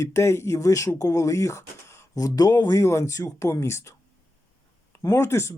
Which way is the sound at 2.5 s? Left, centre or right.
Left.